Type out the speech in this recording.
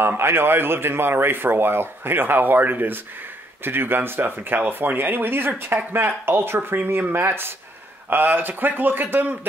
I know I lived in Monterey for a while. I know how hard it is to do gun stuff in California. Anyway, these are TekMat Ultra Premium mats. It's a quick look at them.